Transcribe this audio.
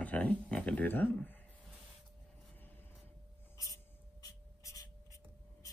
Okay, I can do that.